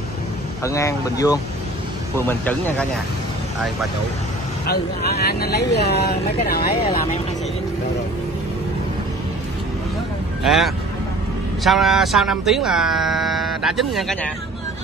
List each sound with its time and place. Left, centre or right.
0.7 s speech: centre
4.6 s speech: left
10.4 s speech: centre